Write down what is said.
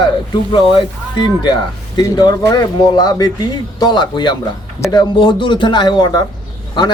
টুকরা হয় তিনটা, তিনটা হওয়ার পরে মলা বেতি তলা কই আমরা। এটা বহু দূর থেকে আহে অর্ডার। মানে।